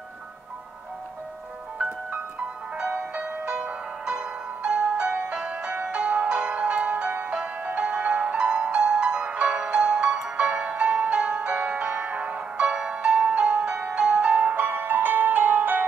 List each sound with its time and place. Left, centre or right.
1.8 s music: right